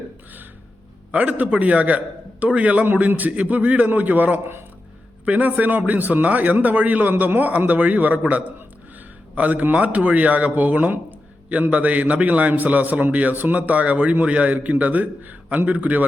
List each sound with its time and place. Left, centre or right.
1.1 s a man's voice: right
2.8 s a man's voice: right